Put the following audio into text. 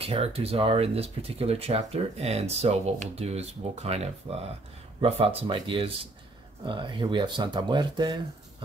Characters are in this particular chapter, and so what we'll do is we'll kind of rough out some ideas. Here we have Santa Muerte.